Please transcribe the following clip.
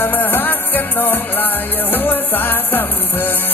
มาฮักกันน้องลาอย่าหัวสาคำเธอ